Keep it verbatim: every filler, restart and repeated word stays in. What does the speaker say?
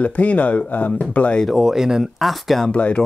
Filipino um, blade or in an Afghan blade or